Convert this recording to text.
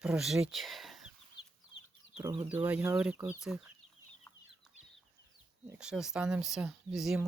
Прожити, прогодувати гавриків цих. Якщо останемося в зиму.